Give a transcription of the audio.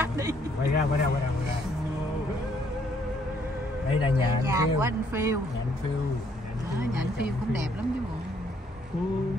Quay ra, quay ra, quay ra, quay ra. Đây là nhà anh Phiêu. Nhà của anh Phiêu. Nhà anh Phiêu. Đó, nhà anh Phiêu cũng đẹp lắm chứ bộ.